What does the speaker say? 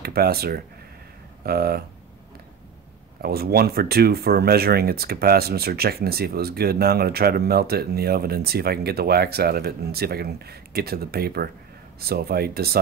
Capacitor. I was 1 for 2 for measuring its capacitance or checking to see if it was good. Now I'm going to try to melt it in the oven and see if I can get the wax out of it and see if I can get to the paper. So if I decide